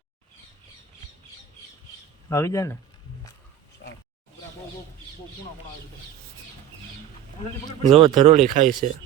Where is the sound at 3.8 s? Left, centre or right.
Left.